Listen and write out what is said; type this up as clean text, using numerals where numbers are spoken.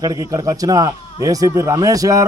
ఇక్కడికి వచ్చిన ఏసీపీ రమేష్ గారు.